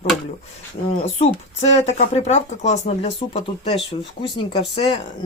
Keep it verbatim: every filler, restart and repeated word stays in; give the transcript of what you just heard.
Роблю. М, Суп. Це така приправка класна для супа. Тут теж вкусненько все.